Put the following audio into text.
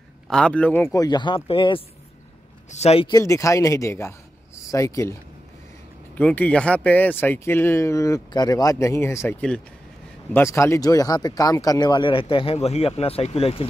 आप लोगों को यहाँ पे साइकिल दिखाई नहीं देगा, साइकिल, क्योंकि यहाँ पे साइकिल का रिवाज नहीं है। साइकिल बस खाली जो यहाँ पे काम करने वाले रहते हैं वही अपना साइकिल वाइकिल।